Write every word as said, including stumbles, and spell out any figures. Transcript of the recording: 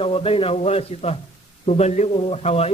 وبينه واسطة تبلغه حوائجه.